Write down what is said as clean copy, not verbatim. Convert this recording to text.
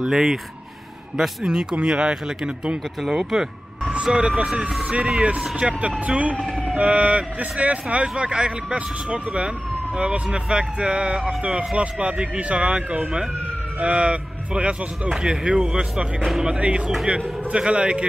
Leeg. Best uniek om hier eigenlijk in het donker te lopen. Zo, dat was Insidious Chapter 2. Dit is het eerste huis waar ik eigenlijk best geschrokken ben. Was een effect achter een glasplaat die ik niet zag aankomen. Voor de rest was het ook hier heel rustig. Je kon er met één groepje tegelijk.